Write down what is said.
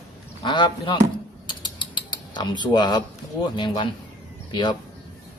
มาครับพี่น้อง ตำซั่วครับโอ้แมงวัน พี่ครับ